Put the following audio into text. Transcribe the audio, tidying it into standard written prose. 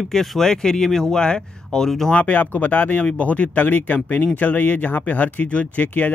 के सुवैख एरिया में हुआ है। और जहाँ पे आपको बता दें अभी बहुत ही तगड़ी कैंपेनिंग चल रही है, जहाँ पे हर चीज़ जो चेक किया जा।